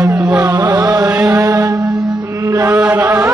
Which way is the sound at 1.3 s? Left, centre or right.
Right.